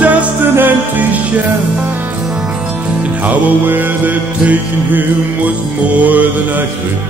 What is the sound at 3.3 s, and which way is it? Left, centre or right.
Music, right.